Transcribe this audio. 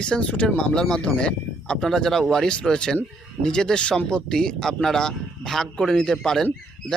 স্যুটের মামলার মাধ্যমে আপনারা যারা ওয়ারিশ রয়েছেন, নিজেদের সম্পত্তি আপনারা ভাগ করে নিতে পারেন।